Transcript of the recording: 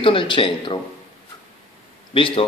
Nel centro. Visto?